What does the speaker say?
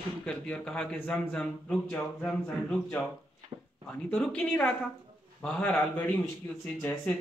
शुरू कर दिया और कहा कि ज़मज़म रुक जाओ, ज़मज़म रुक जाओ। पानी तो रुक ही नहीं रहा था। बहरहाल बड़ी मुश्किल से जैसे।